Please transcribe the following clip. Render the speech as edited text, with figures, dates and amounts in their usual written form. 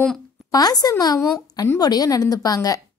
பாசமாவும் அன்போடையும் நடந்துப்பாங்க.